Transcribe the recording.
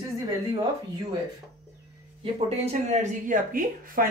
This is the value of UF. ये potential energy की आपकी।